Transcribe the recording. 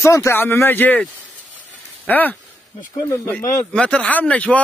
صنت يا عم ماجد، ها؟ مش كل اللماظ. ما ترحمنا شوية.